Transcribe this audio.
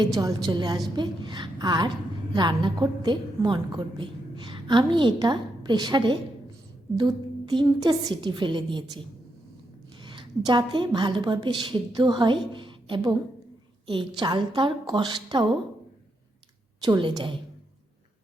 জল চলে আসবে আর রান্না করতে মন করবে। আমি এটা প্রেশারে 2-3টে সিটি ফেলে দিয়েছি, যাতে ভালোভাবে সেদ্ধ হয় এবং এই চালতার কষটাও চলে যায়।